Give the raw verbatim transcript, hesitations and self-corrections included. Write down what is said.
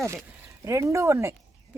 అదే రెండు ఉన్నాయి.